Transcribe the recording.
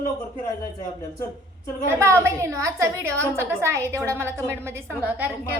लवकर फिरायला जायचंय आपल्याला, चल चल. गाडीवर तर भावा जायचंय. बहिणीनो, आजचा व्हिडिओ चल, चल लवकर. आमचा कसा आहे तेवढा मला चल, चल. कमेंटमध्ये सांगा, कारण की.